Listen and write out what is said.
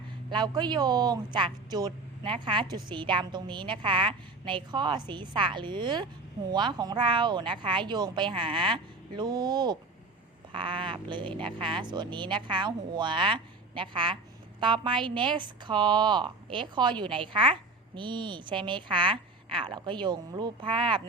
เราก็โยงจากจุดนะคะ จุดสีดำตรงนี้นะคะ ในข้อศีรษะหรือหัวของเรานะคะ โยงไปหารูปภาพเลยนะคะ ส่วนนี้นะคะหัวนะคะ ต่อไป next คอ เอ๊ะคออยู่ไหนคะ นี่ใช่ไหมคะอ้าวเราก็โยงรูปภาพ